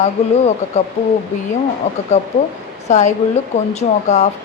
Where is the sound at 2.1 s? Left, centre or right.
Left.